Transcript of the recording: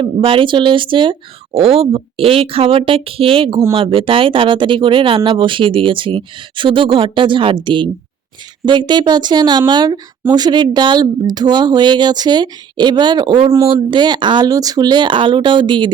বাড়ি চলে এসছে, ও এই খাবারটা খেয়ে ঘুমাবে, তাই তাড়াতাড়ি করে রান্না বসিয়ে দিয়েছি, শুধু ঘরটা ঝাড় দিই। দেখতেই পাচ্ছেন আমার মুসুরির ডাল ধোয়া হয়ে গেছে। এবার ওর মধ্যে আলু ছুলে আলুটাও দিয়ে।